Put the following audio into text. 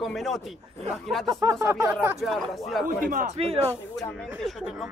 Con Menotti. Imagínate si no sabía rapear, lo hacía Última. Seguramente yo te rompo.